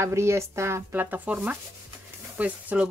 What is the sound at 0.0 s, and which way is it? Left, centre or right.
Speech, right.